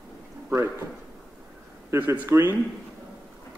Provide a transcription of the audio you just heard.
Break. If it's green,